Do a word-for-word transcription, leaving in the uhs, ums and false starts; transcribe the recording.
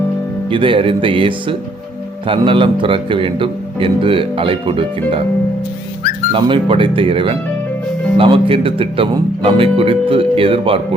இதை அறிந்த இயேசு தன்னலம் துறக்க வேண்டும் என்று அழைப்பு விடுக்கின்றார். நம்மை படைத்த இறைவன் நமக்கென்று திட்டமும் நம்மை குறித்து எதிர்பார்ப்பு.